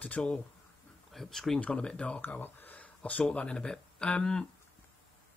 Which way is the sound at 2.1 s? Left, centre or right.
Left.